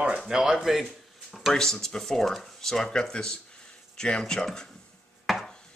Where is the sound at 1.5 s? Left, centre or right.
Centre.